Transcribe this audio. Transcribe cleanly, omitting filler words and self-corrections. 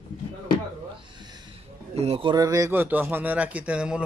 Y no corre riesgo, de todas maneras aquí tenemos los